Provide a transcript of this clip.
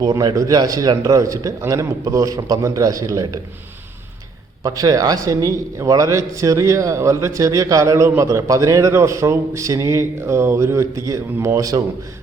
പൂർണ്ണമായിട്ട് ഒരു രാശി 2.5 വെച്ചിട്ട് അങ്ങനെ 30 വർഷം 12 രാശികളിലായിട്ട്. പക്ഷേ ആ ശനി വളരെ ചെറിയ കാലയളവ് മാത്രമേ, 17.5 വർഷവും ശനി ഒരു വ്യക്തിക്ക് മോശവും.